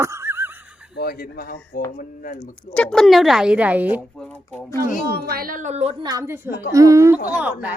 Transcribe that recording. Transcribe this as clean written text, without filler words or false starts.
บ่เห็นว่าเฮากองมันนั่นมันคือ จักมันแนวใดใด กองเฟืองเฮากอง เรากองไว้แล้วเรารดน้ำเฉยๆ มันก็ออกได้